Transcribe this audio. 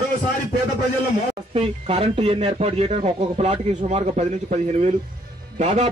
మరోసారి పేద ప్రజలను కరెంటు ఎన్ని ఏర్పాటు చేయడానికి ఒక్కొక్క ప్లాట్కి సుమారుగా 10 నుంచి 15 వేలు దాదాపు.